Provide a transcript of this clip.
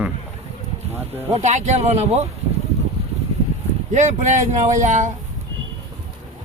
Vote ಹಾಕಿ ಅಲ್ವಾ ನಾವು? ಏನ್ ಪ್ರಯೋಜನವಯ್ಯ?